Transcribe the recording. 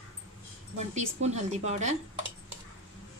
1 teaspoon हल्दी powder.